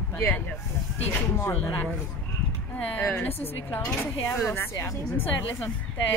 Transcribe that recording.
De to målene der. Men jeg syns vi klarer oss å heve oss igjen. Men så er det liksom det.